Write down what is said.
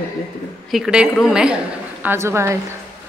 इकडे एक रूम आहे, आजोबा आहेत.